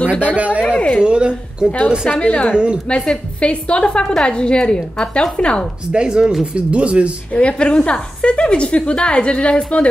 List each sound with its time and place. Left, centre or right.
0.2 s speech: right
0.7 s a sound: left
1.0 s speech: right
2.0 s a woman's voice: left
2.5 s speech: right
3.3 s a woman's voice: left
5.9 s speech: right
6.5 s speech: right
7.3 s a woman's voice: left